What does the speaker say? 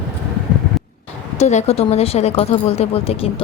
তো দেখো, তোমাদের সাথে কথা বলতে বলতে কিন্তু